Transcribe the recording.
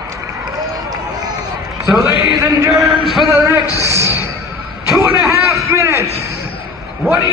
So ladies and germs, for the next 2.5 minutes, what do you